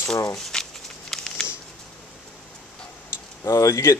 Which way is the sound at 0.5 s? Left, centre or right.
Centre.